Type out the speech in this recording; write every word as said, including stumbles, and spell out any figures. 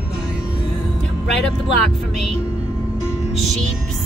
Yep, right up the block from me. Sheep's.